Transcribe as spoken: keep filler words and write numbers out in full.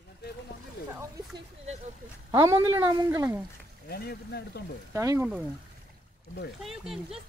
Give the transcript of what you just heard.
Only six minutes, okay. ആ വന്നില്ലണ മുങ്കിളങ്ങ. ഏണിയെ പിന്നെ എടുത്തോണ്ട് പോയോ? ഞാനും കൊണ്ടുപോയി. കൊണ്ടുപോയോ? So you can just.